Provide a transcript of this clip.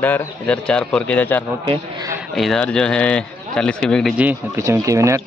इधर 4 4K, इधर 4 4K, इधर जो है 40 के बिग डीजी, पीछे में कैबिनेट।